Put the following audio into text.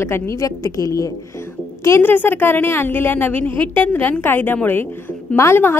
चालकांनी व्यक्त केली आहे. केंद्र सरकारने आणलेल्या नवीन hit and run कायद्यामुळे मालवाहतूक.